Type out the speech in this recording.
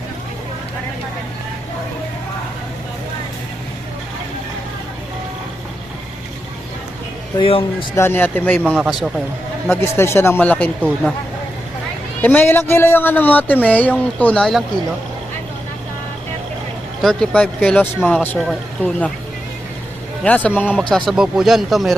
Ito yung isda ni Ate May, mga kasuke. Nag-slice siya ng malaking tuna. Ate May, ilang kilo yung ano mo, Ate May? Yung tuna, ilang kilo? 35 kilos, mga kasuke. Tuna. Yan, sa mga magsasabaw po dyan, ito meron.